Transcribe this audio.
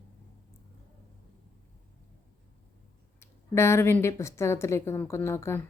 ഡാർവിന്റെ പുസ്തകത്തിലേക്ക് നമുക്ക് നോക്കാം.